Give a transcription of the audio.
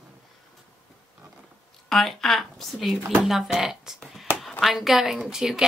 I absolutely love it. I'm going to get